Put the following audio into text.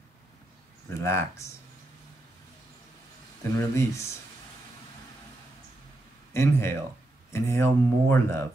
Relax. Then release. Inhale. Inhale more love.